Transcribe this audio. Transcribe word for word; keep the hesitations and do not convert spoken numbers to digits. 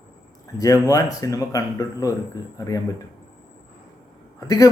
ജവാൻ cinema കണ്ടിട്ടുള്ളവർക്ക് അറിയാൻ പറ്റും. അധികം.